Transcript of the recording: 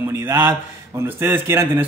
Comunidad, donde ustedes quieran tener.